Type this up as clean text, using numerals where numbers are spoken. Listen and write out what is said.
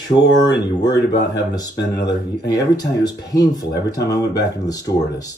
Chore, and you worried about having to spend another, I mean, every time it was painful. Every time I went back into the store to